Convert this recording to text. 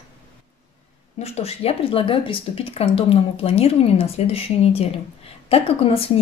Ну что ж, я предлагаю приступить к рандомному планированию на следующую неделю. Так как у нас в